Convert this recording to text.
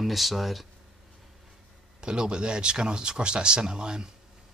On this side, put a little bit there, just going across that center line.